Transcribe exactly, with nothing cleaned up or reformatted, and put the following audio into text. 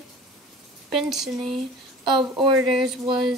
Dispensing of orders was.